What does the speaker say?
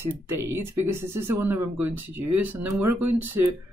Date because this is the one that I'm going to use, and then we're going to